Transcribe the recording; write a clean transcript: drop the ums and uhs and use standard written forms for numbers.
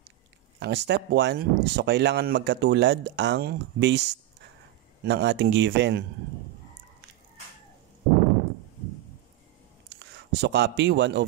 Ang step 1, so kailangan magkatulad ang base ng ating given. So copy 1 over